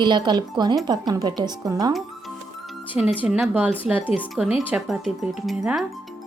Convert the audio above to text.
ఇలా కలుపుకొని పక్కన పెట్టేసుకుందాం. చిన్న చిన్న బాల్స్లా తీసుకొని చపాతీ పీట మీద.